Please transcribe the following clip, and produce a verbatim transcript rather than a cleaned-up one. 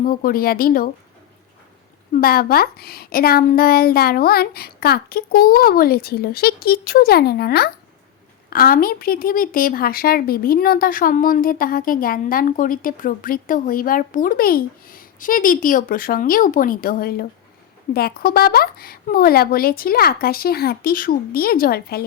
করিয়া দিল, বাবা, রামদয়াল দারোয়ান কাককে কৌয়া বলেছিল, সে কিচ্ছু জানে না, না? আমি পৃথিবীতে ভাষার বিভিন্নতা সম্বন্ধে তাহাকে জ্ঞানদান করিতে প্রবৃত্ত হইবার পূর্বেই সে দ্বিতীয় প্রসঙ্গে উপনীত হইল। দেখো বাবা, ভোলা বলেছিল আকাশে হাতি সুর দিয়ে জল ফেলে।